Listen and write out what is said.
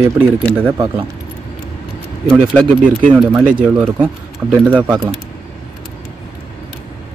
எப்படி இருக்குன்றதை பார்க்கலாம். இதனுடைய ஃப்ளக் எப்படி இருக்குது, இதனுடைய மைலேஜ் எவ்வளோ இருக்கும் அப்படின்றத பார்க்கலாம்.